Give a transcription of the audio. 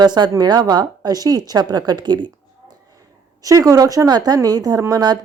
प्रसाद मिळावा अशी इच्छा प्रकट केली. श्री गोरक्षनाथांनी धर्मनाथ.